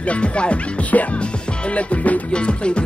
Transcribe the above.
Left quietly kept and let the radios play the